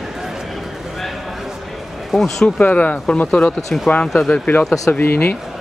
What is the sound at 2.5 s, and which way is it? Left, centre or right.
Speech, left.